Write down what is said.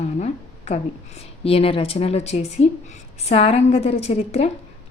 కవి. ఈయన రచనలు వచ్చేసి సారంగధర చరిత్ర,